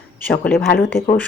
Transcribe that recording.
সকলে ভালো থেকো।